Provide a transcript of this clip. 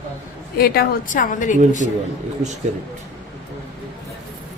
এটা হচ্ছে আমাদের 21। 21, 21 ক্যারেট।